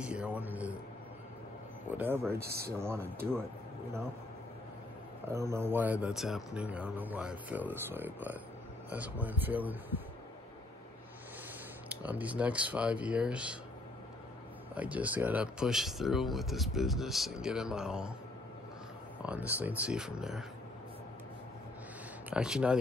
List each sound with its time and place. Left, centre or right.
0.0 s speech: centre
1.9 s speech: centre
2.4 s speech: right
2.8 s speech: centre
5.3 s speech: centre
11.9 s speech: centre
14.8 s speech: centre
19.2 s speech: centre
22.3 s speech: centre